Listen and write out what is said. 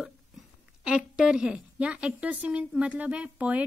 Actor है, या actor से मतलब है पोएट।